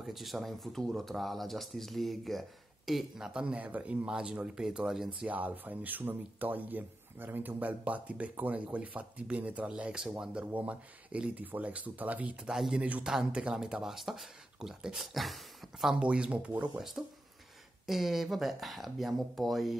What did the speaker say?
Che ci sarà in futuro tra la Justice League e Nathan Never, immagino, ripeto, l'agenzia Alpha, e nessuno mi toglie veramente un bel battibeccone di quelli fatti bene tra Lex e Wonder Woman, e lì tifo Lex tutta la vita, dagliene giù tante che la metà basta, scusate, fanboismo puro questo. E vabbè, abbiamo poi